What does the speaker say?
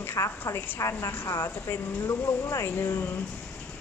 ครับคอลเลกชันนะคะ จะเป็นลุ้งๆหน่อยนึง